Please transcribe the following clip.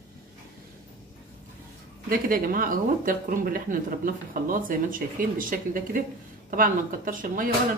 ده كده يا جماعة اهو ده الكرنب اللي إحنا ضربناه في الخلاط زي ما أنتم شايفين بالشكل ده كده. طبعا ما نكترش المية ولا.